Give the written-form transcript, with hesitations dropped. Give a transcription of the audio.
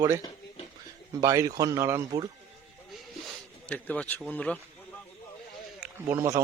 পরে বাইরখন নারায়ণপুর দেখতে পাচ্ছ বন্ধুরা, বনমা।